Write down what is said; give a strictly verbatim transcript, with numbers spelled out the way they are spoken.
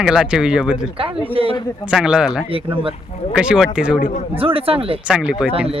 चांगला आजच्या विजयाबद्दल. काय विजय? चांगला झाला. एक नंबर. कशी वाटते जोडी? जोडी चांगले. चांगली पळते. चांगले.